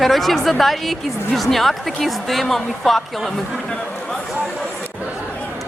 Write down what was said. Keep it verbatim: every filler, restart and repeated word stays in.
Коротше, в Задарі якийсь двіжняк такий з димом і факелами.